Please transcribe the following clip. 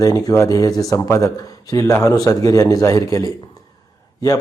दैनिक युवा ध्येयचे संपादक श्री लहानू सदगीर यांनी जाहीर केले. या.